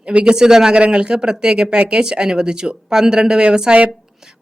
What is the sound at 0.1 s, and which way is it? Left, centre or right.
Speech, right.